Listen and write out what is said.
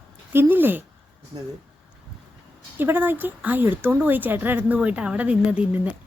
തിന്നില്ലേ? ഇവിടെ നോക്കി, ആ എടുത്തോണ്ട് പോയി ചേട്ടന്റെ അടുത്ത് പോയിട്ട് അവിടെ നിന്ന് തിന്നുന്നേ.